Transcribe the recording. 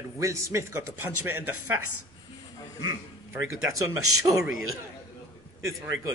Will Smith got to punch me in the face. Very good. That's on my showreel. It's very good.